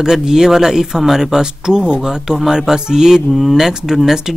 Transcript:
अगर ये वाला इफ़ हमारे पास ट्रू होगा तो हमारे पास ये नेक्स्ट जो नेस्टेड।